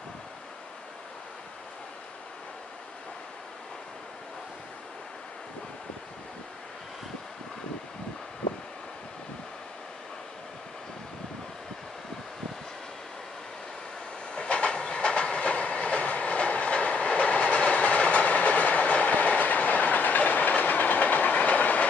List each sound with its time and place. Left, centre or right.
14.3 s train: left